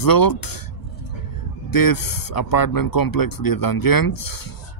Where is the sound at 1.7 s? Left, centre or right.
Left.